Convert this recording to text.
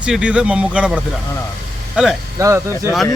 കിട്ടിയത് മമ്മൂക്കയുടെ പടത്തിലാണ്, അല്ലേ? തീർച്ചയായിട്ടും.